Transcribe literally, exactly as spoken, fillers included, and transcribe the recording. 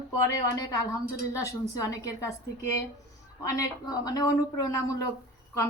পরে অনেক আলহামদুলিল্লাহ শুনছি অনেকের কাছ থেকে, অনেক মানে অনুপ্রেরণামূলক।